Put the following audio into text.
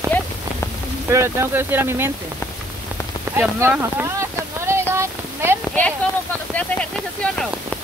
Pero le tengo que decir a mi mente que no es así. No, que no le digas a tu mente. Es como cuando usted hace ejercicio, ¿sí o no?